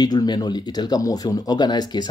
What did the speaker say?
Middlemenolu, itelu ka moo feŋolu organize ka i